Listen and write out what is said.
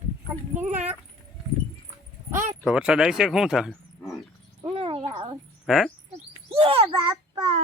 તો વરસાદ આવી છે કે શું થાય? હે? બાપા.